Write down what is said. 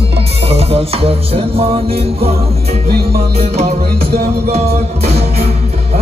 Construction morning come, big man them arrange them God.